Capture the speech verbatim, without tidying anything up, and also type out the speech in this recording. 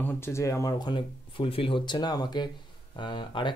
হচ্ছে যে আমার ওখানে ফুলফিল হচ্ছে না, আমাকে আর।